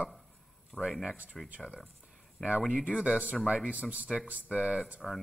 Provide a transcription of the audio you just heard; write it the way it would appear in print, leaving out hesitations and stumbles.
Up right next to each other. Now when you do this, there might be some sticks that are